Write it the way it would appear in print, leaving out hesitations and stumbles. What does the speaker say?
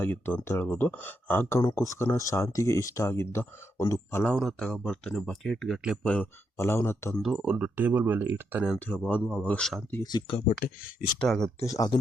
ಆಗಿತ್ತು ಅಂತ ಹೇಳ್ಬೋದು. ಆ ಕಾರಣಕ್ಕೋಸ್ಕರ ಶಾಂತಿಗೆ ಇಷ್ಟ ಆಗಿದ್ದ ಒಂದು ಪಲಾವ್ನ ತಗೊಬರ್ತಾನೆ. ಬಕೆಟ್ಗಟ್ಟಲೆ ಪಲಾವ್ನ ತಂದು ಒಂದು ಟೇಬಲ್ ಮೇಲೆ ಇಡ್ತಾನೆ ಅಂತ ಹೇಳ್ಬೋದು. ಆವಾಗ ಶಾಂತಿಗೆ ಸಿಕ್ಕಾಪಟ್ಟೆ ಇಷ್ಟ ಆಗುತ್ತೆ. ಅದನ್ನು.